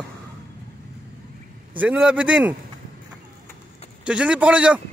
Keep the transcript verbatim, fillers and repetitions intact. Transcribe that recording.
ज़ैनुल आबिदीन, जो जल्दी पकड़ो जाओ।